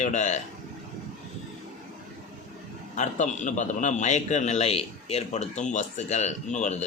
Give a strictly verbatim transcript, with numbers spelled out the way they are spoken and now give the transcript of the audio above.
அர்த்தம்னு பார்த்தோம்னா மயக்க நிலை ஏற்படுத்தும் வஸ்துக்கள்னு வருது.